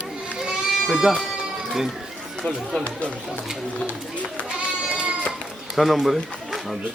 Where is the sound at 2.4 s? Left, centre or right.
Left.